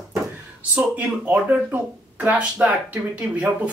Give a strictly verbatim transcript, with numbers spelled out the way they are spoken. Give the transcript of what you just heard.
So in order to crash the activity, we have to